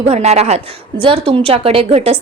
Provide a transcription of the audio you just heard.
भरणार आहात. जर तुमच्याकडे घटस्थ